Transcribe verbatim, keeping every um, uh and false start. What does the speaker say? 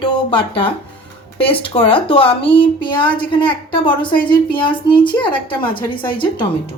বাটা paste করা। তো আমি পেঁয়াজ এখানে একটা বড় সাইজের পেঁয়াজ নিয়েছি আর একটা মাঝারি সাইজের টমেটো।